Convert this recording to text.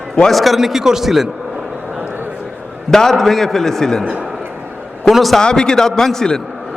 Wise Qarni কি করছিলেন? দাঁত ভেঙে ফেলেছিলেন। কোন সাহাবী কি দাঁত ভাঙছিলেন?